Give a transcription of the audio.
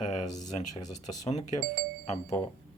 з інших застосунків або.